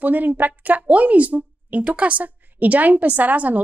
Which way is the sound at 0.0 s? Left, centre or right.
Right.